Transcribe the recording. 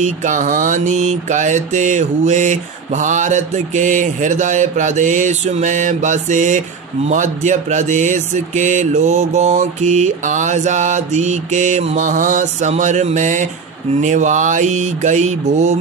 कहानी कहते हुए भारत के हृदय प्रदेश में बसे मध्य प्रदेश के लोगों की आज़ादी के महासमर में निभाई गई।